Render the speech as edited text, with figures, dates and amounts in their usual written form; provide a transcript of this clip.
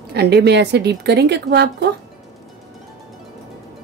अंडे में ऐसे डीप करेंगे कबाब को।